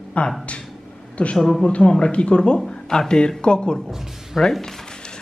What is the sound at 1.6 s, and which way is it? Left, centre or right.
Speech, centre.